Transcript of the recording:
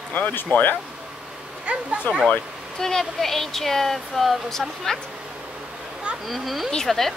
Oh, die is mooi, hè? Zo mooi. Toen heb ik er eentje van ons samen gemaakt. Die is wel leuk.